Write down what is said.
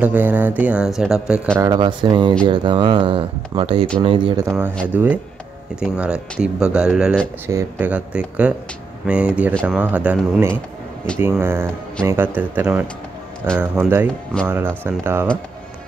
පේන ඇති සෙටප් එක කරාට පස්සේ මේ විදිහට තමයි මට හිතුණ විදිහට තමයි හැදුවේ. ඉතින් අර තිබ්බ ගල්වල ෂේප් එකත් එක්ක මේ විදිහට තමයි හදන්න උනේ. ඉතින් මේකත් ඇත්තටම හොඳයි, මාර ලස්සනට ආවා.